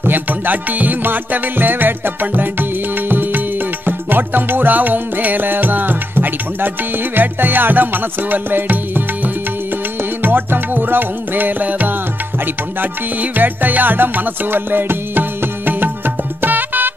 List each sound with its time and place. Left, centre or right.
0.0 s music: right